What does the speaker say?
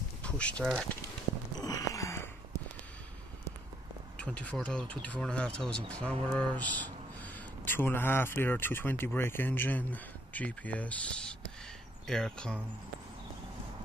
Push start. 24,000, 24,500 kilometers, 2.5 litre 220 brake engine, GPS, aircon.